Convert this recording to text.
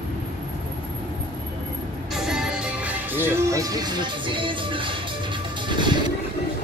Конфликт.